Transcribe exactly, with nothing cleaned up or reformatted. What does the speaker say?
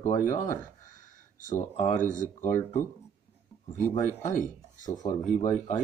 To I R. So R is equal to V by I. So for V by I.